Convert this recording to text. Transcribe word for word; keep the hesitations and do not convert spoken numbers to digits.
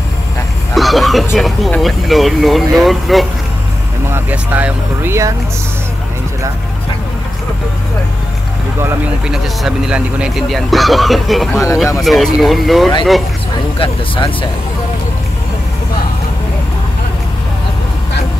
Ah, tama ba yung No, no, no, no. May mga guest tayong Koreans. Ayun sila. Hindi ko alam yung pinagsasabi nila, hindi ko naintindihan, pero mahalaga, masaya sila. No, no, no, Alright? no. So look at the sunset.